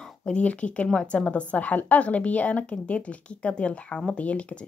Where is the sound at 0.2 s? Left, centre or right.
Left.